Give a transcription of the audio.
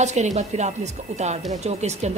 करने के बाद फिर आपने इसको उतार देना, चूँकि इसके अंदर।